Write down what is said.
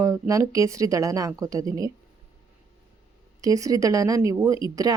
ನಾನು ಕೇಸರಿ ದಳನ ಹಾಕೋತಾ ಇದ್ದೀನಿ. ಕೇಸರಿ ದಳನ ನೀವು ಇದ್ದರೆ.